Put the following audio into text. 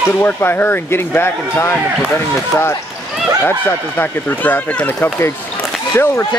Good work by her in getting back in time and preventing the shot. That shot does not get through traffic, and the Cupcakes still retain.